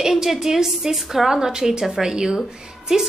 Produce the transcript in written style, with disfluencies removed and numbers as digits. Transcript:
Introduce this Chronotrator for you. This